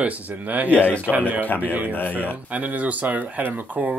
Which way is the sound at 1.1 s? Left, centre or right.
Left.